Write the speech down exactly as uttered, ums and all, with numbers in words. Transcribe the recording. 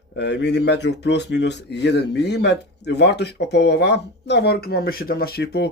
milimetrów plus minus jeden milimetr. Wartość opałowa na worku mamy siedemnaście i pół.